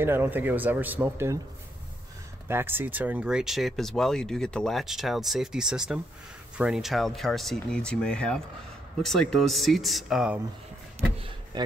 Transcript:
I don't think it was ever smoked in. Back seats are in great shape as well. You do get the latch child safety system for any child car seat needs you may have. Looks like those seats